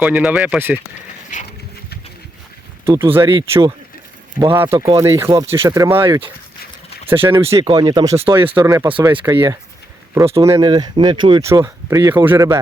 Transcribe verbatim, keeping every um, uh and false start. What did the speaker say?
Коні на випасі. Тут у Заріччю багато коней хлопці ще тримають. Це ще не всі коні, там ще з тої сторони пасовиська є. Просто вони не, не чують, що приїхав жеребець.